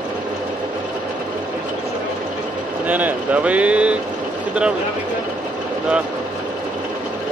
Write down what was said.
Не, давай хидравлика. Да.